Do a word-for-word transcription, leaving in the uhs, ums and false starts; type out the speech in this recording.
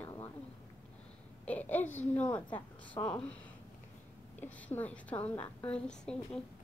It is not that song. It's my song that I'm singing.